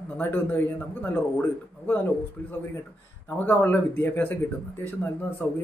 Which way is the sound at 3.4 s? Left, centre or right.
Left.